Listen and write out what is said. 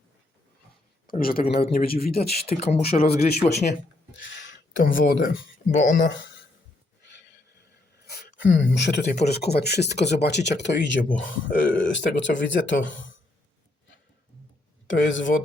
Także tego nawet nie będzie widać, tylko muszę rozgryźć właśnie tą wodę, bo ona... Muszę tutaj porozkuwać wszystko, zobaczyć, jak to idzie, bo z tego, co widzę, to jest woda.